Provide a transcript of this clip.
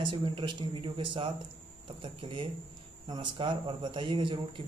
ऐसे कोई interesting video के साथ, तब तक के लिए नमस्कार। और बताइएगा ज़रूर कि।